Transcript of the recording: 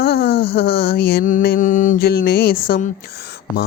என் நெஞ்சில் நேசம்.